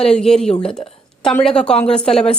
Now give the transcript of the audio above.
ஏறியுள்ளது. தமிழக காங்கிரஸ் தலைவர்.